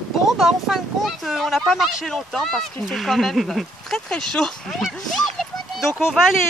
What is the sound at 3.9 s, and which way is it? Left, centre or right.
Speech, centre.